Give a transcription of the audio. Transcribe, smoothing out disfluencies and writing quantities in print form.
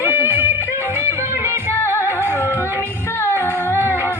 তুমি বলে দাও আমি কার।